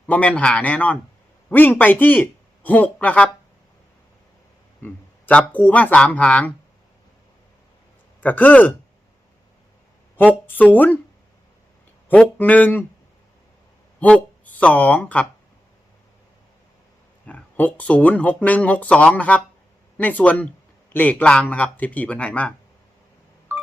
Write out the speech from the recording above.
บ่แม่น5แน่นอน วิ่งไปที่6นะครับ จับคู่มาสามหาง ก็คือ 60 61 62ครับ 60 61 62นะครับ ในส่วนเลขกลางนะครับ ที่พี่เพิ่นให้มา